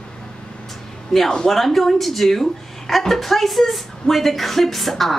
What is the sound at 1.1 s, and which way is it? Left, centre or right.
A man's voice, centre.